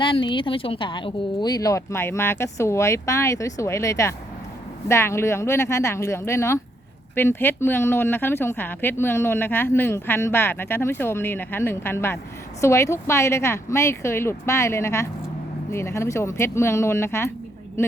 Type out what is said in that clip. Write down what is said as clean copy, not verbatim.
ด้านนี้ท่านผู้ชมค่ะโอ้โหหลอดใหม่มาก็สวยป้ายสวยๆเลยจ้ะ ด่างเหลืองด้วยนะคะ ด่างเหลืองด้วยเนาะ เป็นเพชรเมืองนนท์นะคะท่านผู้ชมค่ะเพชรเมืองนนท์นะคะ1,000 บาทนะจ๊ะท่านผู้ชมนี่นะคะ1,000 บาท สวยทุกใบเลยค่ะ ไม่เคยหลุดป้ายเลยนะคะ นี่นะคะท่านผู้ชมเพชรเมืองนนท์นะคะ